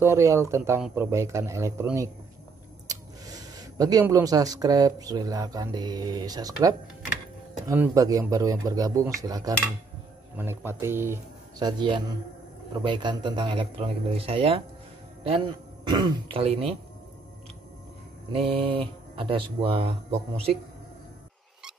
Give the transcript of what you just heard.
Tutorial tentang perbaikan elektronik. Bagi yang belum subscribe, silahkan di subscribe. Dan bagi yang baru yang bergabung, silahkan menikmati sajian perbaikan tentang elektronik dari saya. Dan kali ini ada sebuah box musik.